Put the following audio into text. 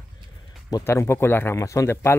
Botar un poco la ramazón de palo.